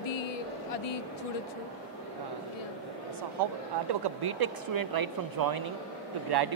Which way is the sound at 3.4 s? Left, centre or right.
Right.